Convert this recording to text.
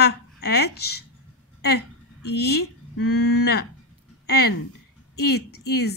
H E N N. It is.